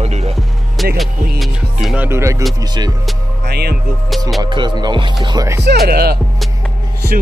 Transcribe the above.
Don't do that. Nigga, please. Do not do that goofy shit. I am goofy. It's my cousin don't like your ass. Shut up.